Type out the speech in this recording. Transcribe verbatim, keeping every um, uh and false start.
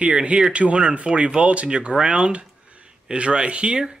Here and here, two hundred forty volts, and your ground is right here.